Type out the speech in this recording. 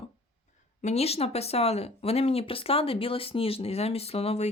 Мені ж написали, вони мені прислали білосніжний замість слонової.